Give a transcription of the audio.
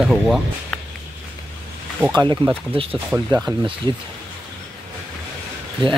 هو وقال لك ما تقدرش تدخل داخل المسجد.